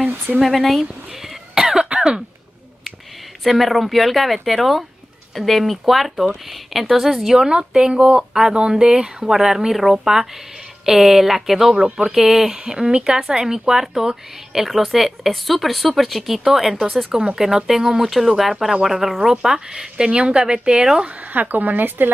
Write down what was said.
¿Sí me ven ahí? Se me rompió el gavetero de mi cuarto. Entonces yo no tengo a dónde guardar mi ropa, la que doblo, porque en mi casa, en mi cuarto, el closet es súper, súper chiquito. Entonces como que no tengo mucho lugar para guardar ropa. Tenía un gavetero como en este